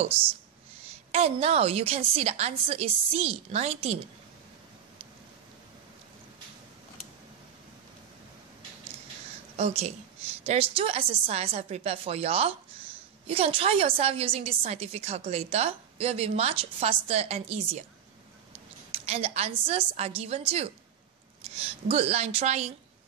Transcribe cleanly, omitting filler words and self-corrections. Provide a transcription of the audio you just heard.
And now you can see the answer is C, 19. Okay, there's two exercises I prepared for y'all. You can try yourself using this scientific calculator. It will be much faster and easier. And the answers are given too. Good luck trying.